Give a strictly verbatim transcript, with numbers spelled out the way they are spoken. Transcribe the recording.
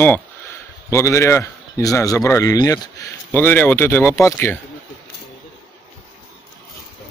Но благодаря, не знаю, забрали или нет, благодаря вот этой лопатке.